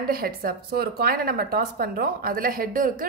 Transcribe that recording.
And heads up. So ஒரு காயினை நம்ம டாஸ் பண்ணுறோம், அதில் ஹெட்டும் இருக்குது.